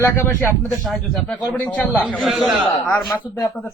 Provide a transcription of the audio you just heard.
এলাকাবাসী আপনাদের সাহায্য চাই, আপনারা করবেন ইনশাআল্লাহ। আর মাসুদ ভাই আপনাদের।